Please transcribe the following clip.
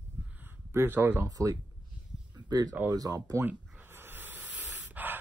Beard's always on fleek. Beard's always on point.